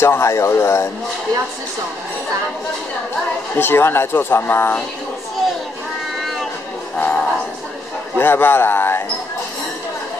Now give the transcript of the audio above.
中海邮轮。不要吃手，很脏。你喜欢来坐船吗？喜欢。啊，你害怕来？